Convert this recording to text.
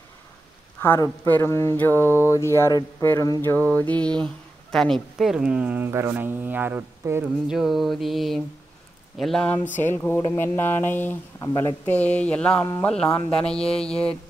அருட்பெரும் ஜோதி அருட்பெரும் ஜோதி தனிப்பெருங்கருணை அருட்பெரும் ஜோதி. எல்லாம் செயல்கூடும் என்னானை அம்பலத்தே எல்லாம் வல்லான் தனையே.